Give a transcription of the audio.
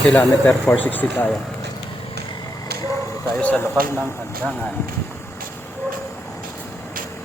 Kilometer 460 tayo. Dito tayo sa lokal ng Agdangan.